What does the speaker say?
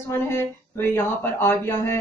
1 है तो ये यहाँ पर आ गया है।